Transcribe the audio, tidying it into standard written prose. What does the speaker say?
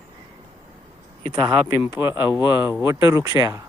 इथं हा पिंपळ वटवृक्ष आहे हा.